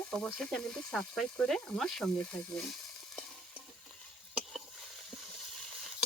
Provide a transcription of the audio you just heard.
অবশ্যই চ্যানেলটি সাবস্ক্রাইব করে আমার সঙ্গে থাকবেন।